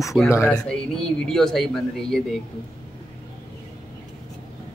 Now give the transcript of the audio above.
Full आ रहा है। सही नहीं, वीडियो सही बन रही है, ये देख तू।